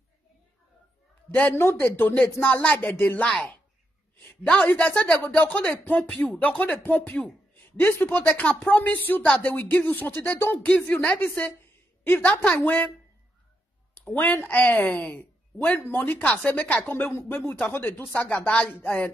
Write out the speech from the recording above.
They no dey donate. Na lie that they lie. Now, if they say they'll call they pump you, they'll call they pump you. These people, they can promise you that they will give you something. They don't give you. Now, if you say, if that time when Monica said, make I come, maybe we can they do saga that.